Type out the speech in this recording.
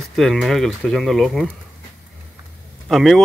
Este es el meja que le está echando el ojo, ¿eh? Amigo.